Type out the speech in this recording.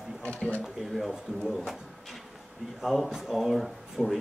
The upland area of the world. The Alps are, for